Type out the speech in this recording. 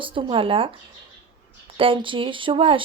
तुम्हाला त्यांची शुभ.